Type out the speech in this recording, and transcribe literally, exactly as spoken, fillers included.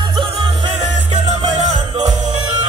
Son ustedes que andan bailando.